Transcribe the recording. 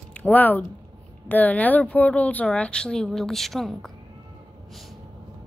Wow, the nether portals are actually really strong.